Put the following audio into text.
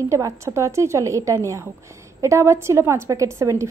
তিনটে বাচ্চা তো আছেই, চলো এটা নেওয়া হোক। এটা আবার ছিল 5 প্যাকেট 75।